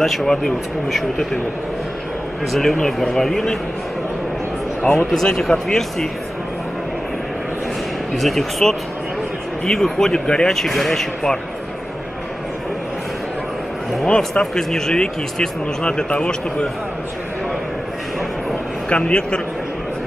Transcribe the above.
Подача воды вот с помощью вот этой вот заливной горловины. А вот из этих отверстий, из этих сот и выходит горячий-горячий пар. Ну а вставка из нержавейки, естественно, нужна для того, чтобы конвектор